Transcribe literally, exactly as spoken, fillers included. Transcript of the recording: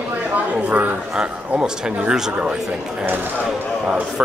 Over uh, almost ten years ago, I think, and uh,